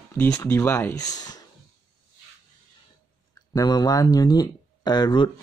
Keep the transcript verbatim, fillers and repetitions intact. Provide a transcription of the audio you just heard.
this device. Number one, you need a root.